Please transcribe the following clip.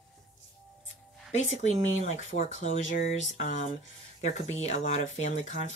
Basically mean like foreclosures. There could be a lot of family conflict.